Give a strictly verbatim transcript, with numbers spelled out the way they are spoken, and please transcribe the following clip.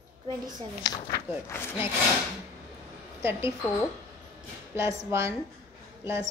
Twenty-seven. Good. Next one. thirty-four plus one plus.